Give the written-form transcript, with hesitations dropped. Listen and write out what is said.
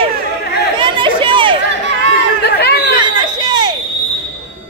Finish it! Finish it!